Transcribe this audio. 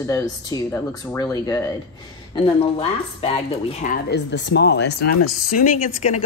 Those two, that looks really good. And then the last bag that we have is the smallest, and I'm assuming it's gonna go.